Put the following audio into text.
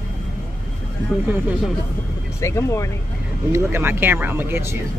Say good morning. When you look at my camera, I'm gonna get you.